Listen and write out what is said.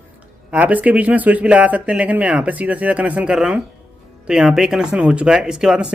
आप इसके बीच में स्विच भी लगा सकते हैं, लेकिन मैं यहाँ पे सीधा सीधा कनेक्शन कर रहा हूँ। तो यहाँ पे कनेक्शन हो चुका है। इसके बाद में।